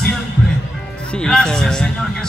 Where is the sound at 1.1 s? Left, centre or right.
Centre.